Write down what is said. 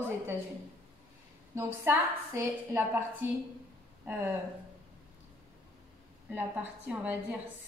Aux États-Unis. Donc ça, c'est la partie, on va dire,